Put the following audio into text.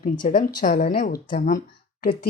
చాలానే ఉత్తమం. ప్రతి.